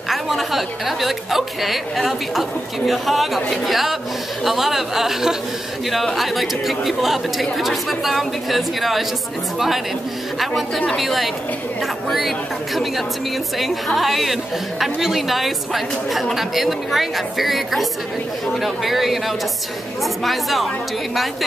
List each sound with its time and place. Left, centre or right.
0.1 s a woman's voice: centre
11.0 s a woman's voice: centre